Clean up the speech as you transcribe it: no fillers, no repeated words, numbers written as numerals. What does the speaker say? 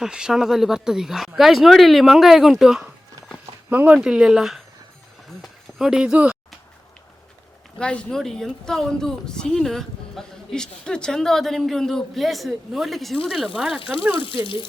ಕ್ಷಣದಲ್ಲಿ ಬರ್ತದೆ ಈಗ. ಗಾಯ್ಸ್, ನೋಡಿ ಇಲ್ಲಿ ಮಂಗ ಹೇಗುಂಟು, ಮಂಗ ಉಂಟು ಇಲ್ಲಿ ಎಲ್ಲ ನೋಡಿ ಇದು. ಗಾಯ್ಸ್, ನೋಡಿ ಎಂಥ ಒಂದು ಸೀನ್. ಇಷ್ಟು ಚಂದವಾದ ನಿಮಗೆ ಒಂದು ಪ್ಲೇಸ್ ನೋಡ್ಲಿಕ್ಕೆ ಸಿಗುವುದಿಲ್ಲ, ಬಹಳ ಕಮ್ಮಿ ಉಡುಪಿಯಲ್ಲಿ.